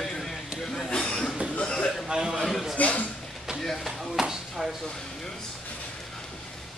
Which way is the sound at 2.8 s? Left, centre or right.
Left.